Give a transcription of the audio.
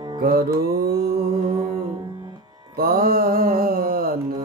करो पान।